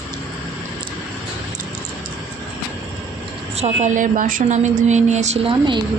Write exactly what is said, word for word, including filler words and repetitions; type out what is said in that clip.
সকালের বাসন আমি ধুয়ে নিয়েছিলাম, এইগুলো।